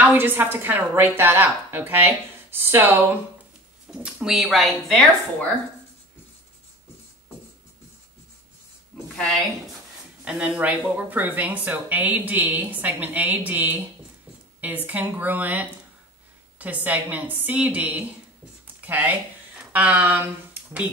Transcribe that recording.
We just have to kind of write that out, okay? So we write therefore, okay, and then write what we're proving. So AD, segment AD is congruent to segment CD, okay?